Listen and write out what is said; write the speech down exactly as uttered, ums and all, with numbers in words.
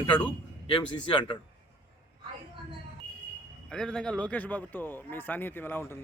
అంటాడు, ఎంసీసీ అంటాడు. అదేవిధంగా లోకేష్ బాబుతో మీ సాన్నిహిత్యం ఎలా ఉంటుంది?